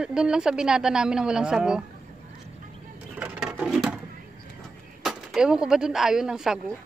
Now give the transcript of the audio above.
Doon lang sa binata namin ng walang sago. Ewan ko ba doon ayon ng sago?